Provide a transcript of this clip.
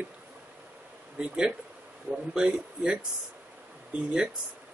We get 1 by x dx.